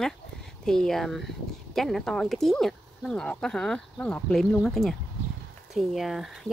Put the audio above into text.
Á thì trái này nó to như cái chiến nha, nó ngọt á hả, nó ngọt liệm luôn á cả nhà. Thì.